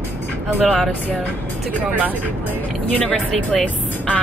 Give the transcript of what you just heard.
A little out of Seattle. Tacoma. University Place.